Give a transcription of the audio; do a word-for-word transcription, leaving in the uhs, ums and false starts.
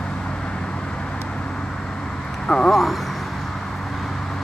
Oh.